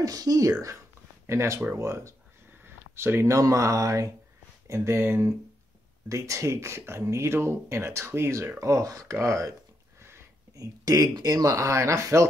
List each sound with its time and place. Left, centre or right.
0.0 s speech: right
1.2 s speech: right
4.6 s speech: right
6.0 s speech: right
10.5 s speech: right